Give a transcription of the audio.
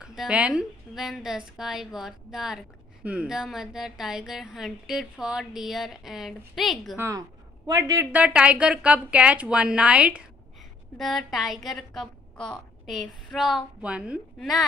When the sky was dark, the mother tiger hunted for deer and pig. What did the tiger cub catch one night? The tiger cub caught a frog. One night.